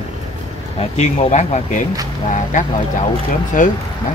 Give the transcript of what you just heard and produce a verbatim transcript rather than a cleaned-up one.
À, chuyên mua bán hoa kiểng là các loại chậu chớm sứ. Bán.